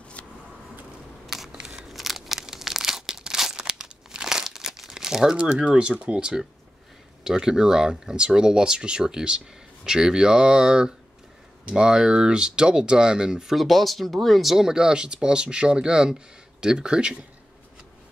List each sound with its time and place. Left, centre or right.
1.2 s biting: centre
1.5 s crunch: centre
1.9 s crumpling: centre
5.4 s speech: right
13.6 s speech: centre